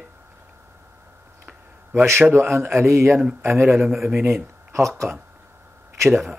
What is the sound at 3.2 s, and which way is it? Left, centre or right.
Speech, centre.